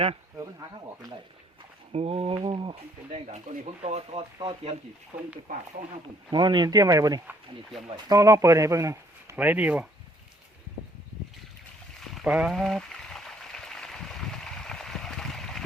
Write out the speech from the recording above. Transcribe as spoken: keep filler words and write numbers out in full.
นะ เออมันหาทางออกเป็นได้ โอ้ มันเป็นแรงดันตัวนี้ผมต่อต่อต่อเตรียมสิส่งไปฝากช่องทางพุ่น อ๋อนี่เตรียมไว้บ่นี่ อันนี้เตรียมไว้ ต้องลองเปิดให้เบิ่งหน่อยไหลดีบ่ป๊าด